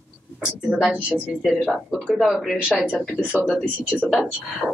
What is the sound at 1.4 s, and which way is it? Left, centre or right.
Speech, centre.